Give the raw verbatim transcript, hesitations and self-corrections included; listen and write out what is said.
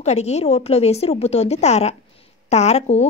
కడిగి రోట్లో వేసి రుబ్బుతోంది తార. తారకు.